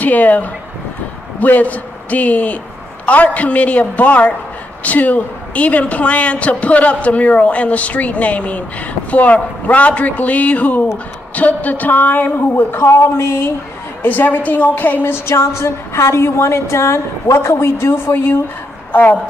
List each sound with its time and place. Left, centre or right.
0.0 s a woman's voice: left
14.0 s a woman's voice: left